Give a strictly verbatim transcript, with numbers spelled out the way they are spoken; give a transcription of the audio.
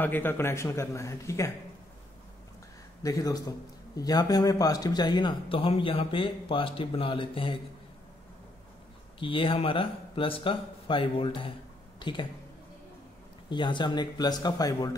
आगे का कनेक्शन करना है, ठीक है। देखिए दोस्तों, यहाँ पे हमें पॉजिटिव चाहिए ना, तो हम यहाँ पे पॉजिटिव बना लेते हैं कि ये हमारा प्लस का फाइव वोल्ट है, ठीक है। यहाँ से हमने एक प्लस का फाइव वोल्ट।